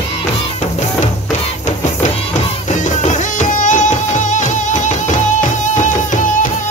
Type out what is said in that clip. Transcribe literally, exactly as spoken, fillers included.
(no speech)